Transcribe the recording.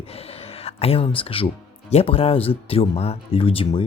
А я вам скажу, я пограю з трьома людьми.